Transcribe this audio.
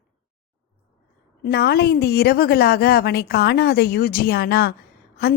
நாலைந்து இரவுகளாக அவனை காணாத யூஜியானா அந்த